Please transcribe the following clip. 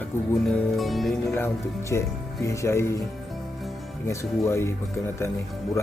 Aku guna benda ni lah untuk check pH air dengan suhu air pakai menatang ni. Murah.